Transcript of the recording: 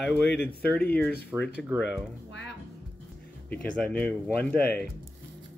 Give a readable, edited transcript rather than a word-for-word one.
I waited 30 years for it to grow. Wow. Because I knew one day.